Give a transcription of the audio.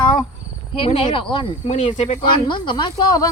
เห็นไหมล่ะอ้น มื้อนี้สิไปก่อน อ้นมึงก็มาโซ่เบิ่ง